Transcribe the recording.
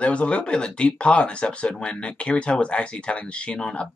There was a little bit of a deep part in this episode when Kirito was actually telling Shinon